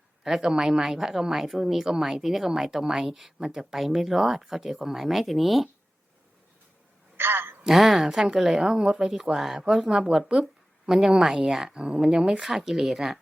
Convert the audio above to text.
แล้วก็ใหม่ๆพระก็ใหม่พวกนี้ก็ใหม่ทีนี้ก็ใหม่ต่อใหม่ มันจะไปไม่รอดเข้าใจความหมายไหมทีนี้ ค่ะ ท่านก็เลยอ๋องดไว้ดีกว่าเพราะมาบวชปุ๊บมันยังใหม่อ่ะมันยังไม่ฆ่ากิเลสอ่ะ